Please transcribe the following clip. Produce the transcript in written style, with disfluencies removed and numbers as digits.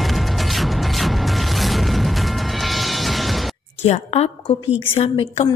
क्या आपको भी एग्जाम में कम